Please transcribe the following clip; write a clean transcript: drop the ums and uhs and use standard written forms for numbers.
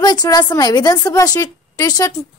ચુડાસમાએ વિધાનસભા T shirt.